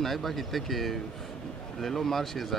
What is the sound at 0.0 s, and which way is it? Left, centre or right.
Speech, centre.